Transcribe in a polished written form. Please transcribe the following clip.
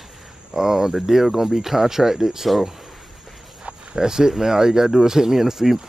The deal gonna be contracted, so that's it, man. All you gotta do is hit me in the